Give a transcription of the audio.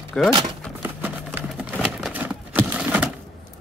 Good.